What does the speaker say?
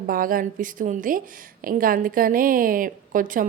బాగా అనిపిస్తుంది. ఇంకా అందుకనే కొంచెం.